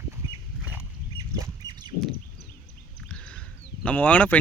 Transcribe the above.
நம்ம வாங்கின.